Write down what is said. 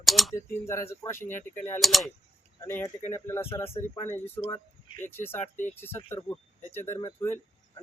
2 ते 3 झऱ्याचं क्रॉसिंग या ठिकाणी आलेलं आहे आणि या ठिकाणी आपल्याला सरासरी पाण्याची सुरुवात 160 ते 170 फूट याच्या दरम्यान होईल. आणि